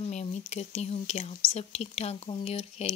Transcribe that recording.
मैं उम्मीद करती हूँ कि आप सब ठीक ठाक होंगे और खैर।